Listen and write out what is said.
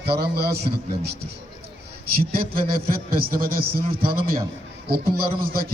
Karanlığa sürüklemiştir. Şiddet ve nefret beslemede sınır tanımayan okullarımızdaki